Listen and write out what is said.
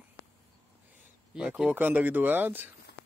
Vai colocando ali do lado.